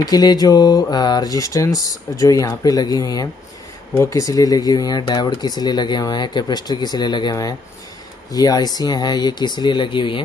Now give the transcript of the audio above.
इनके लिए जो रेजिस्टेंस जो यहाँ पे लगी हुई हैं वो किस लिए लगी हुई हैं, डायोड किस लिए लगे हुए हैं, कैपेसिटर किस लिए लगे हुए हैं, ये आईसी हैं ये किस लिए लगी हुई हैं।